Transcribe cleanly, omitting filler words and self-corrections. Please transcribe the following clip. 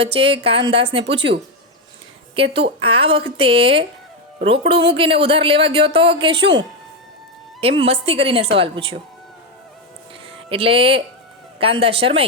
વચ્ચે કાનદાસને પૂછ્યું કે તું આ વખતે રોકડું મૂકીને ઉધાર લેવા ગયો તો કે શું? એમ મસ્તી કરીને સવાલ પૂછ્યો. એટલે કાનદાસ શરમાઈ.